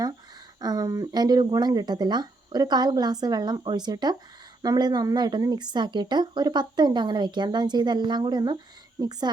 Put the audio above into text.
അതിന്റെ ഒരു ഗുണം കിട്ടത്തില്ല. ഒരു 1/4 ഗ്ലാസ് വെള്ളം ഒഴിച്ചിട്ട് നമ്മളിത് നന്നായിട്ടൊന്ന് മിക്സ് ആക്കിയിട്ട് ഒരു 10 മിനിറ്റ് അങ്ങനെ വെക്കുക. എന്താണെന്ന് വെച്ചാൽ ഇതെല്ലാം കൂടി ഒന്ന് മിക്സ്.